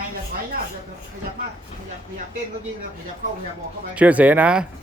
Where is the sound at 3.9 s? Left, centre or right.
Centre.